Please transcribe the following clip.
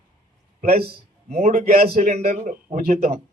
Plus 3 gas సిలిండర్లు ఉచితం.